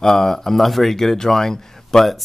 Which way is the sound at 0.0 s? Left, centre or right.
Centre.